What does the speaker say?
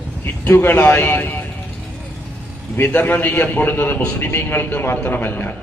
കിറ്റുകളായി വിതരണം ചെയ്യപ്പെടുന്നത് മുസ്ലിമീങ്ങൾക്ക് മാത്രമല്ല.